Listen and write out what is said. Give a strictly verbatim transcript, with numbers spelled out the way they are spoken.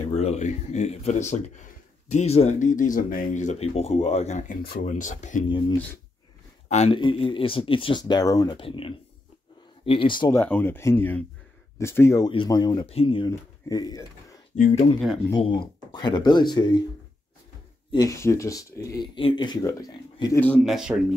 Really. It, but it's like, these are these are names, these are people who are gonna influence opinions, and it, it's it's just their own opinion. It, it's still their own opinion. This video is my own opinion. It, you don't get more credibility if you just if you got the game. It, it doesn't necessarily mean.